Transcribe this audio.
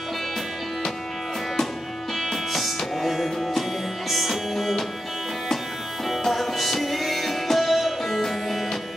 Standing still, I'm shivering.